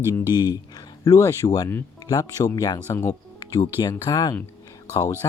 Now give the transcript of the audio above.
ยินดี ลั่วฉวนรับชมอย่างสงบอยู่เคียงข้าง เขาท